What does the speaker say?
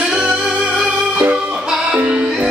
(no speech)